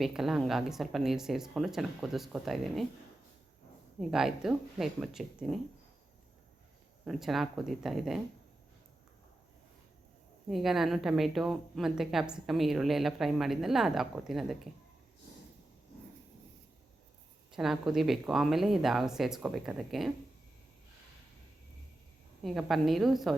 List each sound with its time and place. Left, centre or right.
0.0 s a woman's voice: centre
4.1 s a woman's voice: centre
7.0 s a woman's voice: centre
10.5 s a woman's voice: centre
17.5 s a woman's voice: centre
22.4 s a woman's voice: centre